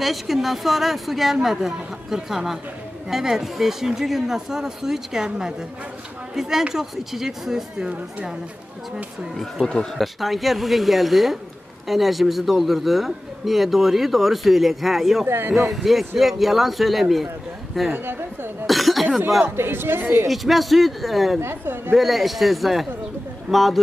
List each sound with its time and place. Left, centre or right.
0.0 s a man's voice: centre
9.6 s speech: centre
9.9 s a man's voice: centre
15.2 s speech: right
15.5 s a man's voice: centre
17.9 s a woman's voice: right
18.7 s speech: centre
19.4 s a woman's voice: right
20.2 s a man's voice: centre
21.4 s speech: right
21.9 s a man's voice: centre